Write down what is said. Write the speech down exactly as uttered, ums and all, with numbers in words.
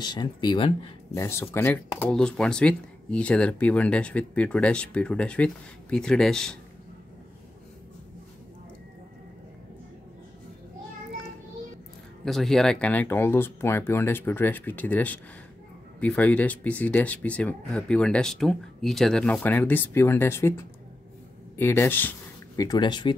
And P one dash. So connect all those points with each other, P one dash with P two dash, P two dash with P three dash. So here I connect all those points, P one dash, P two dash, P three dash, P five dash, P six dash, P seven, uh, P one dash to each other. Now connect this P one dash with A dash, P two dash with